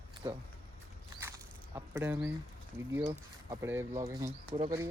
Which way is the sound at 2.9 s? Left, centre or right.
Centre.